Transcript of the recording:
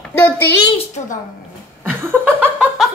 だっていい人だもん。